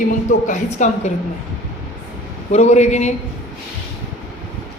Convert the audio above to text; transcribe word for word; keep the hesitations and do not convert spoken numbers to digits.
मग तो काहीच काम करत नाही. बरोबर आहे की नाही?